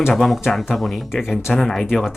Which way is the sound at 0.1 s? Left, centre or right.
Centre.